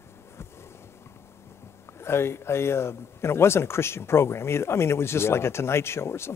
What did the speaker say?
And it wasn't a Christian program either. I mean, it was just like a Tonight Show or something.